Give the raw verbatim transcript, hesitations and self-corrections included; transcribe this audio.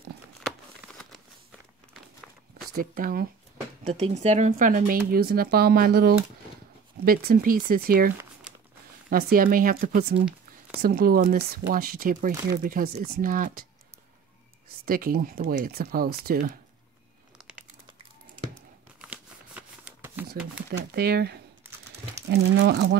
Stick down the things that are in front of me, using up all my little bits and pieces here. Now see, I may have to put some, some glue on this washi tape right here because it's not sticking the way it's supposed to. I'm just gonna put that there. And I know I want